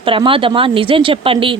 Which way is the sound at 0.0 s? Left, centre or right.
Right.